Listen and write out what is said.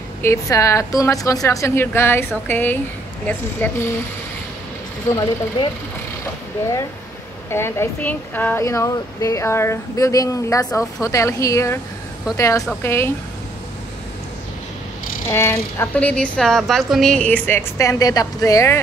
It's too much construction here, guys. Okay, let me zoom a little bit there. And I think you know, they are building lots of hotel here, hotels, okay. And actually this balcony is extended up there.